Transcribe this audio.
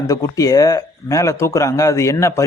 அந்த குட்டியை மேலே தூக்குறாங்க. அது என்ன?